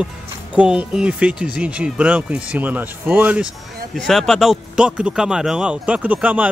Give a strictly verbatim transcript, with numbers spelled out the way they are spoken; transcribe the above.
Com um enfeitezinho de branco em cima nas folhas. Isso aí é para dar o toque do camarão, ó, o toque do camarão.